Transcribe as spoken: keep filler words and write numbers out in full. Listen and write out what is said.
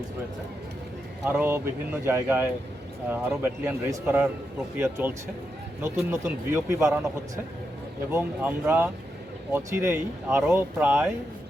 হয়েছে। আরও বিভিন্ন জায়গায় আরও ব্যাটালিয়ন রেজ করার প্রক্রিয়া চলছে, নতুন নতুন বিওপি বাড়ানো হচ্ছে এবং আমরা অচিরেই আরও প্রায়।